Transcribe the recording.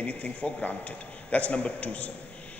Anything for granted. That's number two, sir.